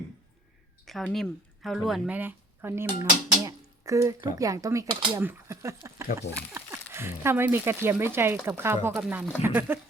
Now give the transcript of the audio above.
ข้าวนิ่มข้าวล้วนไหมเนี่ยข้าวนิ่มเนาะเนี่ยคือทุกอย่างต้องมีกระเทียม ครับผม ถ้าไม่มีกระเทียมไม่ใช่กับข้าวพ่อกำนัน